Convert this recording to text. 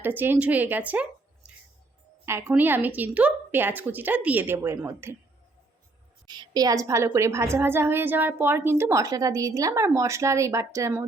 Change হয়ে গেছে। এখনই আমি কিন্তু পেঁয়াজ কুচিটা দিয়ে দেবো এর মধ্যে। পেঁয়াজ ভালো করে ভাজা ভাজা হয়ে যাওয়ার পর কিন্তু মশলাটা দিয়ে দিলাম। আর মশলার এই বাটিটার মধ্যে।